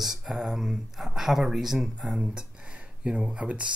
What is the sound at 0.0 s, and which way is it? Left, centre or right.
Speech, centre.